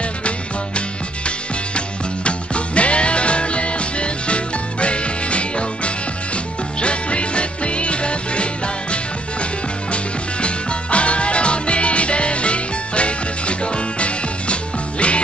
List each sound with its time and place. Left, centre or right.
2.2 s music: left